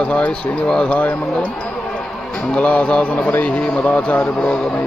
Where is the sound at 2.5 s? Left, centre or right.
Left.